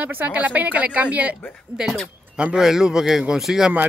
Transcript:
Una persona que la peine, que le cambie de look. Cambio de look, porque consiga.